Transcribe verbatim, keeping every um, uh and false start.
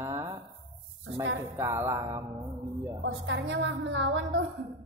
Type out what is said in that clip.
Smack kalah kamu. Iya. Oscarnya mah melawan tuh.